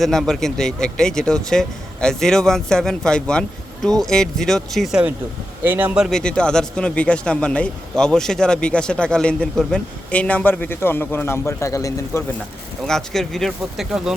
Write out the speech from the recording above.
Number কিন্তু একটাই, যেটা হচ্ছে 01751280372। এই নাম্বার ব্যতীত আদার্স কোনো বিকাশ নাম্বার নাই। তো অবশ্যই যারা বিকাশে টাকা লেনদেন করবেন, এই নাম্বার ব্যতীত অন্য কোনো নাম্বারে টাকা লেনদেন করবেন না। এবং আজকের ভিডিওর প্রত্যেকটা লোন।